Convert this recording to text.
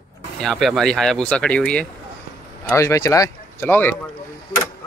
यहाँ पे हमारी हायाबुसा खड़ी हुई है। आवेश भाई चलाए, चलाओगे?